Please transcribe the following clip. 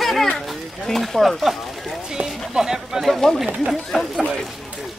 Team first. Team, and then everybody. Logan, did you get something?